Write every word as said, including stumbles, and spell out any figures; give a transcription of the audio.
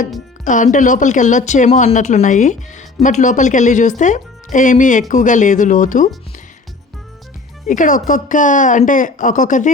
అంటే లోపలికి వెళ్ళొచ్చేమో అన్నట్లున్నాయి. బట్ లోపలికి వెళ్ళి చూస్తే ఏమీ ఎక్కువగా లేదు లోతు. ఇక్కడ ఒక్కొక్క అంటే ఒక్కొక్కటి.